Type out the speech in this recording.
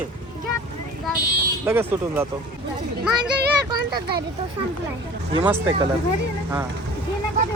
घ्या, जाऊ दे. लगेच तुटून जातो. म्हणजे घ्या कोणता तरी, तो संपलाय. ही मस्त आहे कलर. हा.